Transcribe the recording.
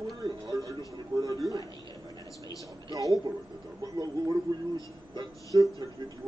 Wait, I just had a great idea. You gotta run out of space already. No, but write that down. But look, what if we use that Sith technique you